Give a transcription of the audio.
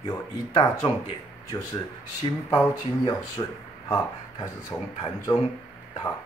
有一大重点就是心包经要顺，它是从膻中。